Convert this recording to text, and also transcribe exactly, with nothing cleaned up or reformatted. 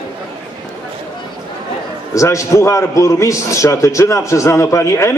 Zaś puchar burmistrza Tyczyna przyznano pani Emilii.